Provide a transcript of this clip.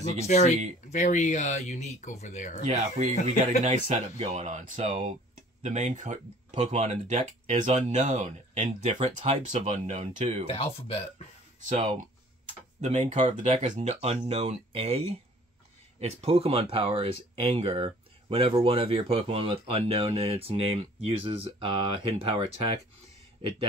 Looks very, very unique over there. Yeah, we got a nice setup going on. So the main Pokemon in the deck is Unown, and different types of Unown too. The alphabet. So the main card of the deck is Unown A. Its Pokemon power is Anger. Whenever one of your Pokemon with Unown in its name uses Hidden Power attack, it